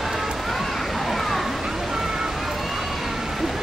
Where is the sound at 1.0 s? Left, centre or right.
Centre.